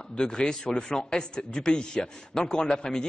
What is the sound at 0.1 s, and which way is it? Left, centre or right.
A man's voice, centre.